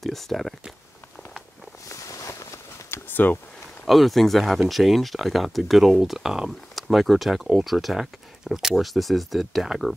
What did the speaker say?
The aesthetic. So, other things that haven't changed, I got the good old Microtech Ultratech, and of course this is the dagger